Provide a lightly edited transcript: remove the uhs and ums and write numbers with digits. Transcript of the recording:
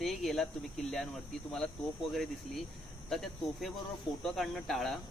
ते गेलात तुम्ही किल्ल्यांवरती, तुम्हाला तोफ वगैरे दिसली तर त्या तोफेबरोबर फोटो काढणं टाळा.